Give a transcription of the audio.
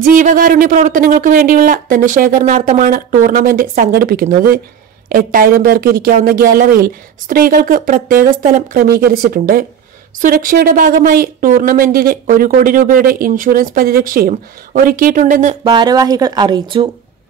ജീവകാരുണ്യ പ്രവർത്തനങ്ങൾക്ക് വേണ്ടിയുള്ള ധനശേഖരണാർത്ഥമാണ് ടൂർണമെന്റ് സംഘടിപ്പിക്കുന്നത്. 8000 പേർക്ക് ഇരിക്കാവുന്ന ഗ്യാലറിയിൽ സ്ത്രീകൾക്ക് പ്രത്യേക സ്ഥലം ക്രമീകരിച്ചിട്ടുണ്ട്. സുരക്ഷയുടെ ഭാഗമായി ടൂർണമെന്റിന് 1 കോടി രൂപയുടെ ഇൻഷുറൻസ് പരിരക്ഷയും ഒരുക്കിയിട്ടുണ്ടെന്ന് ഭാരവാഹികൾ അറിയിച്ചു.